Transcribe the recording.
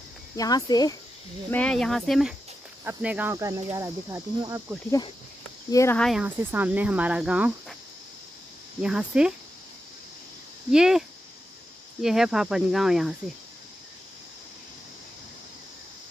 यहाँ से मैं अपने गांव का नज़ारा दिखाती हूँ आपको, ठीक है। ये रहा यहाँ से सामने हमारा गांव, यहाँ से ये है फापन गांव यहाँ से।